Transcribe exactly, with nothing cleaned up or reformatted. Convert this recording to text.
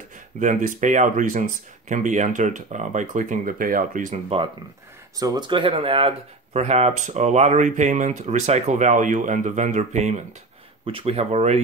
Then these payout reasons can be entered uh, by clicking the payout reason button. So let's go ahead and add perhaps a lottery payment, recycle value, and the vendor payment, which we have already.